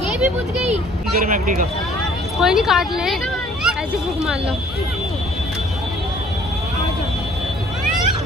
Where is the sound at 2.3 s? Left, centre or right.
Centre.